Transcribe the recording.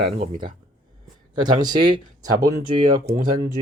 겁니다. 그러니까 당시 자본주의와 공산주의.